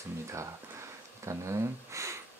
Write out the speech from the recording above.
습니다. 일단은.